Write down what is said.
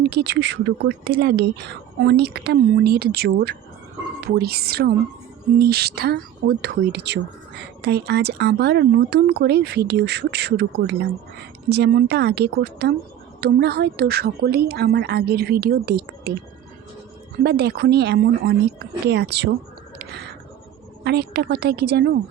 কিছু শুরু করতে লাগে অনেকটা মনের জোর, পরিশ্রম, নিষ্ঠা ও ধৈর্য। তাই আজ আবার নতুন করে ভিডিও শ্যুট শুরু করলাম, যেমনটা আগে করতাম। তোমরা হয়তো সকলেই আমার আগের ভিডিও দেখতে বা দেখোনি এমন অনেকে আছো। আর একটা কথা কি জানো?